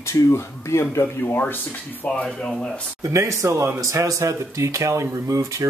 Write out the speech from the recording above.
BMW R65 LS. The nacelle on this has had the decaling removed here.